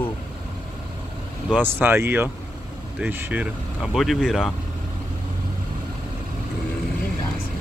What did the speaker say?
Do açaí, ó. Teixeira. Acabou de virar. Lindaço.